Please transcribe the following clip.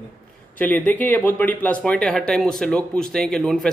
चलिए देखिए, ये बहुत बड़ी प्लस पॉइंट है। हर टाइम मुझसे लोग पूछते हैं कि लोन।